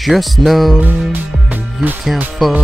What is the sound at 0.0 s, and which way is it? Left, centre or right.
Speech, centre.